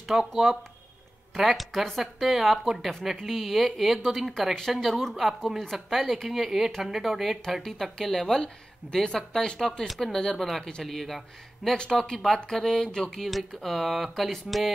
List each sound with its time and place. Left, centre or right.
0.3 s a woman's voice: centre
4.6 s a woman's voice: centre
10.1 s speech: centre
10.4 s a woman's voice: centre
11.7 s a woman's voice: centre